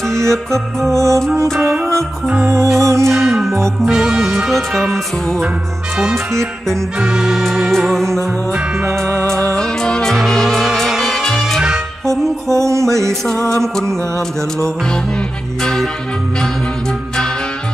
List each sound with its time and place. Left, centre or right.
0.3 s music: centre
0.9 s music: right
1.3 s music: right
3.1 s music: centre
4.5 s music: centre
7.0 s music: centre
7.7 s music: centre
8.8 s music: right
9.6 s music: centre
12.1 s music: right
13.5 s music: centre
15.6 s music: centre